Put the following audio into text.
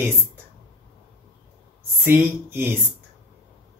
Ist. Sie ist.